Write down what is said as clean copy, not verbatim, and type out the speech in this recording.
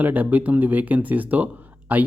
79 వేకెన్సీస్తో.